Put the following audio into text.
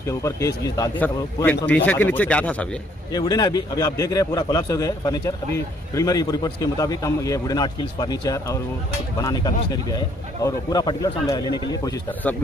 के ऊपर केस वीस डालते हैं। पूरा टीचर के नीचे क्या था सब? ये वुडन है, अभी आप देख रहे हैं पूरा कोलैप्स हो गया फर्नीचर। अभी प्रिलिमिनरी रिपोर्ट्स के मुताबिक हम ये wooden articles, furniture और वो कुछ बनाने का मशीनरी भी है और वो पूरा पर्टिकुलर्स हम लेने के लिए कोशिश कर रहे हैं।